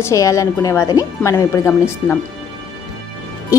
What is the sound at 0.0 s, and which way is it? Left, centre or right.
A woman's voice, centre.